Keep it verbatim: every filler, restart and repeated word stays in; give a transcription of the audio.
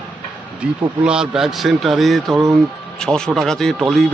The popular bag সেন্টারে ধরুন ছশো টাকা থেকে ট্রলি।